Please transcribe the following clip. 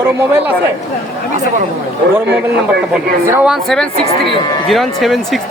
বড় মোবাইল আছে? বড় মোবাইল নাম্বারটা বলো। 01763। 01763।